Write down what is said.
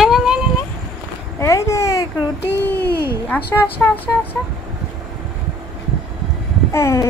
এই দেখ রুটি, আসো আসো আসো আসো।